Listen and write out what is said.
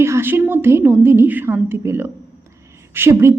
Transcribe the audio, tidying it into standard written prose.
হাসির মধ্যে নন্দিনী শান্তি পেল। সে বৃদ্ধ।